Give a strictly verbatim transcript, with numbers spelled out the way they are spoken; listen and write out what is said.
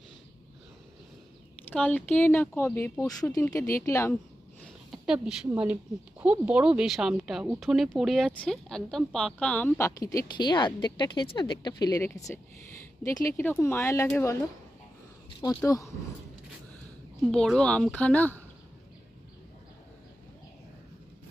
কালকে না কবে, পরশু দিনকে দেখলাম একটা মানে খুব বড় বেশ আমটা উঠোনে পড়ে আছে, একদম পাকা আম, পাখিতে খেয়ে অর্ধেকটা খেয়েছে অর্ধেকটা ফেলে রেখেছে। দেখলে কীরকম মায়া লাগে বলো, অত বড় আমখানা।